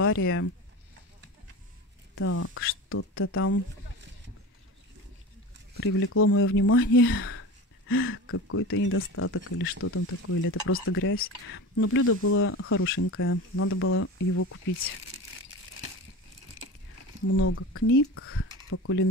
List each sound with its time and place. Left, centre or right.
0.0 s speech: left
2.1 s speech: left
5.9 s speech: left
17.3 s speech: left